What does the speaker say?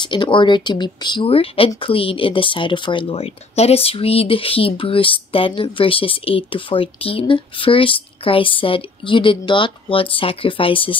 In order to be pure and clean in the sight of our Lord. Let us read Hebrews 10 verses 8 to 14. First, Christ said, "You did not want sacrifices.